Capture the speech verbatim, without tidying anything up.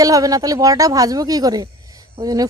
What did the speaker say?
তেল হবে না, তাহলে বড়াটা ভাজবো কী করে? ওই জন্য।